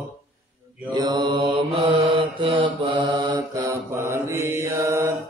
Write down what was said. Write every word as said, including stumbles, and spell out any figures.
โยมัคคปะกะปะริย